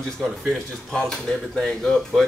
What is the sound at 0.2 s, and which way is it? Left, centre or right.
Speech, centre.